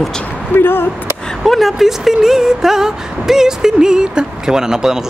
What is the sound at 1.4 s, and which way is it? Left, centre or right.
Speech, centre.